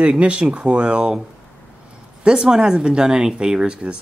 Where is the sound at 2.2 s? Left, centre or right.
Centre.